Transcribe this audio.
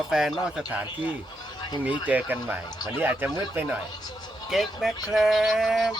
าแฟนอกสถานที่พรุ่งนี้เจอกันใหม่ วันนี้อาจจะมืดไปหน่อย เก๊กนะครับ